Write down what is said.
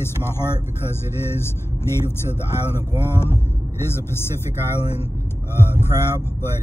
It's my heart because it is native to the island of Guam. It is a Pacific Island crab, but